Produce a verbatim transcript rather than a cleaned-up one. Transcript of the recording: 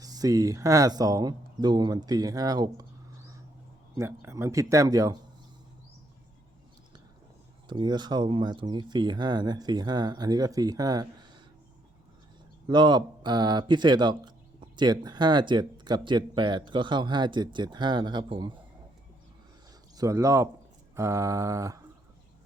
สี่ห้าสองดูมันสี่ห้าหก เนี่ยมันผิดแต้มเดียว ตรงนี้ก็เข้ามาตรงนี้สี่ห้านะสี่ห้าอันนี้ก็สี่ห้า รอบอ่าพิเศษออกเจ็ดห้าเจ็ดกับเจ็ดแปดก็เข้าห้าเจ็ดเจ็ดห้านะครับผม ส่วนรอบอ่า